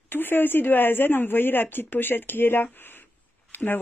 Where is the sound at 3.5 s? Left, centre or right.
Left.